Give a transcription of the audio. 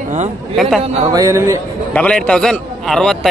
ఎంత? 68. 88,000.